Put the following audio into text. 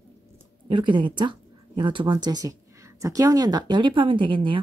이렇게 되겠죠? 얘가 두 번째 식. 자, 기역 니은 연립하면 되겠네요.